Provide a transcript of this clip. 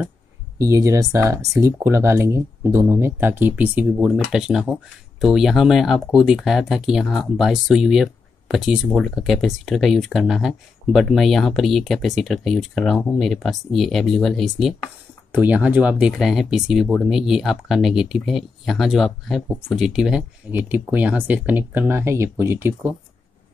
ये ज़रा सा स्लीव को लगा लेंगे दोनों में ताकि पीसीबी बोर्ड में टच ना हो। तो यहाँ मैं आपको दिखाया था कि यहाँ 2200 UF 25 volt का कैपेसिटर का यूज करना है, बट मैं यहाँ पर ये कैपेसिटर का यूज कर रहा हूँ, मेरे पास ये अवेलेबल है इसलिए। तो यहाँ जो आप देख रहे हैं पीसीबी बोर्ड में ये आपका नेगेटिव है, यहाँ जो आपका है वो पॉजिटिव है। नेगेटिव को यहाँ से कनेक्ट करना है, ये पॉजिटिव को।